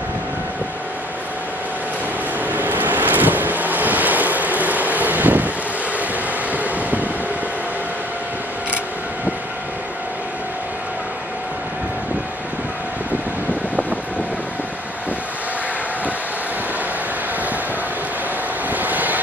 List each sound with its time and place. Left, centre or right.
2.4 s vehicle: right
6.5 s vehicle: right
18.7 s vehicle: right